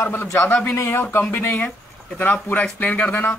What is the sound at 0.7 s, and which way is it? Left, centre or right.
Speech, left.